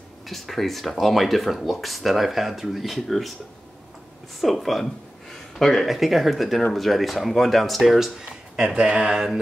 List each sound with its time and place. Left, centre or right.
0.3 s speech: centre
4.4 s speech: centre
5.9 s speech: centre
8.5 s speech: centre